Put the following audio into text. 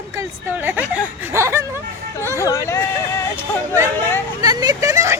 ಕಲಿಸ್ತವಳೆ. ನನ್ನ ನಿದ್ದೆನೇ.